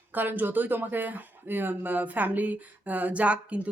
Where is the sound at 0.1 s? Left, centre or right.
Right.